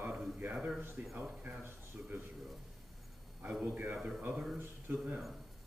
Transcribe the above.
Who gathers the outcasts of Israel. I will gather others to them.